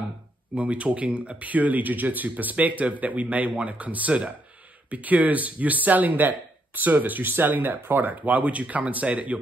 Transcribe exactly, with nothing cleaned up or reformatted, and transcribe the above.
When we're talking a purely jiu-jitsu perspective, that we may want to consider, because you're selling that service, you're selling that product. Why would you come and say that your